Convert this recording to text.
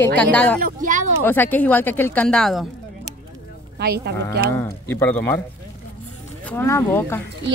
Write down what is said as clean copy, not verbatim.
El candado. Bloqueado. O sea que es igual que aquel candado. Ahí está bloqueado. Ah, ¿y para tomar? Con la boca.